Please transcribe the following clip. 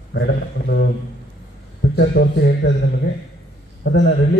Madam ಒಂದು picture ತೋರಿಸಿ ಹೇಳ್ತಾ ಇದ್ರು ನಿಮಗೆ, ಅದನ್ನು ರಿಲೀಸ್.